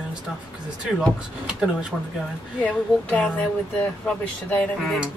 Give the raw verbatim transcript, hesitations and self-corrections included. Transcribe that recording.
And stuff, because there's two locks. Don't know which one to go in. Yeah, we walked down Um, there with the rubbish today and everything. Mm.